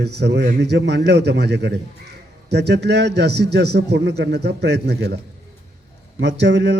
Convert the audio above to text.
सर्व यांनी जे मांडल्या होत्या माझ्याकडे, त्याच्यातल्या जास्तीत जास्त पूर्ण करण्याचा प्रयत्न केला. मागच्या वेळेला.